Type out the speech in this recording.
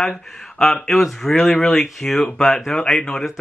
It was really, really cute, but I noticed